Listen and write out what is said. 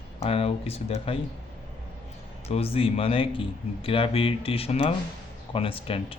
আরও কিছু দেখাই। তো জি মানে কি? Gravitational constant.